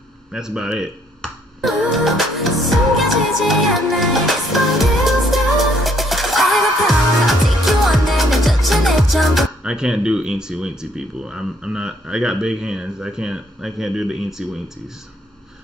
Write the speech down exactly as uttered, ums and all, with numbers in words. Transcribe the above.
That's about it. 숨겨지지 않아. It's my new style. I have a power, I'll take you under. 널 쫓아내 전부. I can't do eensy weensy people. I'm I'm not. I got big hands. I can't I can't do the eensy weensies.